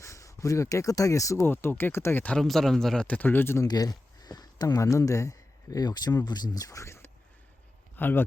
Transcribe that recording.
우리가 깨끗하게 쓰고 또 깨끗하게 다른 사람들한테 돌려주는 게 딱 맞는데 왜 욕심을 부리는지 모르겠네. 알바.